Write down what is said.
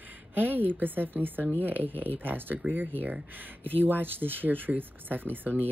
Hey, Persephone Sonea, aka Pastor Greer here. If you watch the Sheer Truth Persephone Sonia